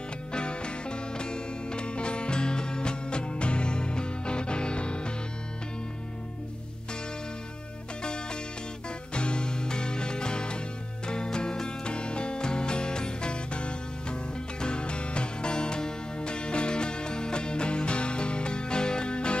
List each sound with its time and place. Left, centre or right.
0.3 s music: left
8.0 s music: left